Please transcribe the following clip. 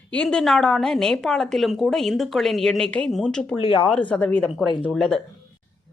இந்து நாடான நேபாளத்திலும் கூட இந்துக்களின் எண்ணிக்கை 3.6% குறைந்துள்ளது.